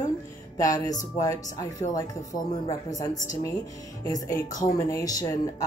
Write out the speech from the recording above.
That is what I feel like the full moon represents to me, is a culmination.